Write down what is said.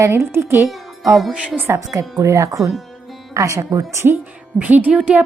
চ্যানেলটিকে অবশ্যই সাবস্ক্রাইব করে রাখুন। আশা করছি ভিডিওটি।